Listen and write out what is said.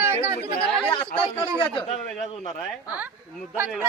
गांधीनगर आत्ताच काढून घ्यायचं. मुद्दा वेगळाच होणार आहे, मुद्दा वेगळा.